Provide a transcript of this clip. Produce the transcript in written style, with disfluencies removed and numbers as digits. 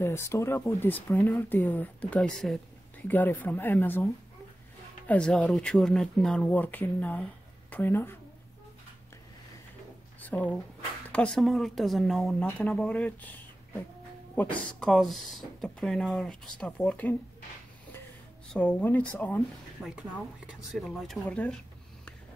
The story about this printer, the guy said he got it from Amazon as a returned non-working printer. So the customer doesn't know nothing about it, like what's caused the printer to stop working. So when it's on, like now, you can see the light over there.